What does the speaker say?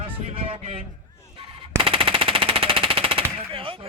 Straszliwy ogień.